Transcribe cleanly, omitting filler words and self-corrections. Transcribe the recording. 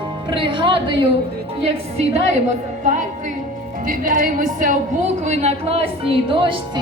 Пригадую, як сідаємо за парти, вдивляємося у букви на класній дошці.